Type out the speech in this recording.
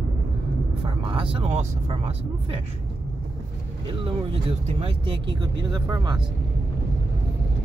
Farmácia, nossa, farmácia não fecha. Pelo amor de Deus, tem mais tem aqui em Campinas é farmácia.